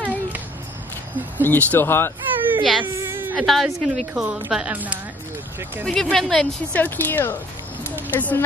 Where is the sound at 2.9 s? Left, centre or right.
Right.